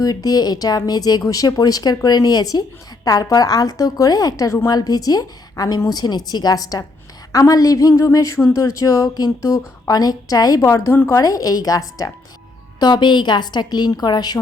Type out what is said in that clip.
দিয়ে এটা মেজে ঘষে পরিষ্কার করে নিয়েছি। তারপর আলতো করে একটা রুমাল ভিজিয়ে আমি মুছে নিচ্ছি গাছটা। আমার লিভিং রুমের সৌন্দর্য কিন্তু অনেকটাই বর্ধন করে এই গাছটা। তবে এই গাছটা ক্লিন করার সময়।